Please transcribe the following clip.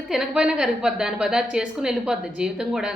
తినకపోయినా కరిగిపోద్ది, దాని పదార్థం చేసుకుని వెళ్ళిపోద్ది జీవితం కూడా.